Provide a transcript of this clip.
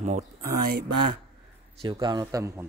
1, 2, 3. Chiều cao nó tầm khoảng.